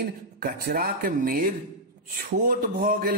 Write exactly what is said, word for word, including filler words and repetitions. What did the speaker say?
कचराक मेघ छोट भऽ गेल।